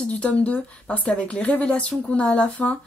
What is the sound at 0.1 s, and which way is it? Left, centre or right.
A woman's voice, centre.